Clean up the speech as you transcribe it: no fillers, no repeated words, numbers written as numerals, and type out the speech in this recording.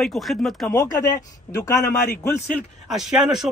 को खिदमत का मौका दे। दुकान हमारी गुल सिल्क आशियाना।